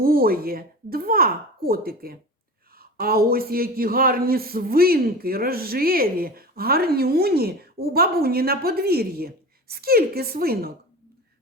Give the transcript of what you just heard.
Двоє, два котики. А ось які гарні свинки, рожеві, гарнюні у бабуні на подвір'ї. Скільки свинок?